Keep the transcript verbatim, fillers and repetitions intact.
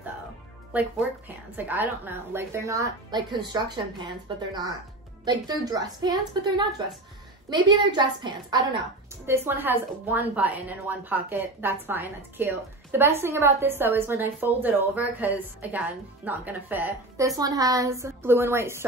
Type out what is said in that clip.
though. Like work pants. Like, I don't know. Like, they're not like construction pants, but they're not like, they're dress pants, but they're not dress. Maybe they're dress pants. I don't know. This one has one button and one pocket. That's fine. That's cute. The best thing about this though is when I fold it over, because again, not gonna fit. This one has blue and white stripes.